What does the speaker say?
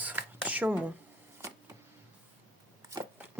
Чому?